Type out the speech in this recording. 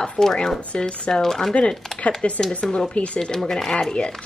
4 ounces, so I'm going to cut this into some little pieces and we're going to add it.